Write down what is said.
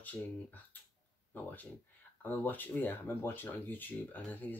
Watching, not watching. I remember watching it on YouTube, and I think